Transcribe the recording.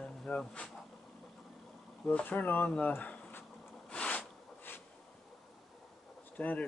And we'll turn on the standard.